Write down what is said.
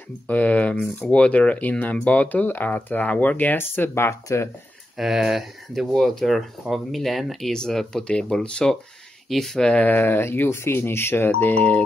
Water in a bottle at our guest, but the water of Milan is potable. So if you finish the